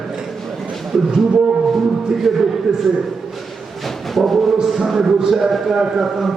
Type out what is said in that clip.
তো যুবক দূর থেকে দেখতেছে, কবরস্থানে বসে একা একা।